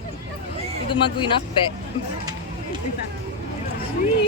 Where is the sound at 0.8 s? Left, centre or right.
Left.